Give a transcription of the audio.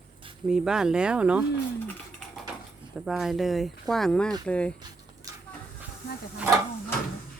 มีบ้านแล้วเนาะ สบายเลย กว้างมากเลย น่าจะทำเป็นห้องห้องนะ